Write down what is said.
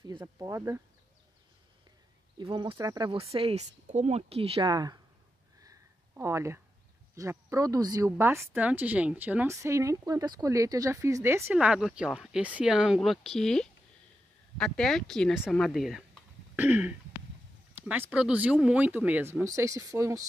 Fiz a poda. E vou mostrar pra vocês como aqui já, olha, já produziu bastante, gente. Eu não sei nem quantas colheitas eu já fiz desse lado aqui, ó. Esse ângulo aqui até aqui nessa madeira. Mas produziu muito mesmo. Não sei se foi uns